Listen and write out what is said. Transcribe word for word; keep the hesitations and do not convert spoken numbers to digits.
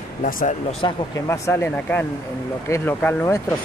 Las, los ajos que más salen acá en, en lo que es local nuestro.